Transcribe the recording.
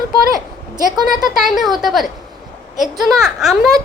পরে যে কোনো একটা টাইমে হতে পারে। এর জন্য আমরা।